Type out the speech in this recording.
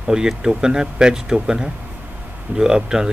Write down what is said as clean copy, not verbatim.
और ये टोकन है, पेज टोकन है, जो आप ट्रांजेक्शन।